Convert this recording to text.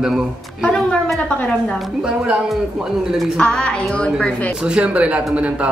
Mo. Anong normal na pakiramdam? Yung parang wala kang kung anong nilagay sa Ah, ayun, perfect. So, syempre, lahat naman ng tao.